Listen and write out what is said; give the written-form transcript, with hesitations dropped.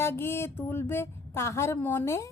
জাগিয়ে তুলবে তাহার মনে।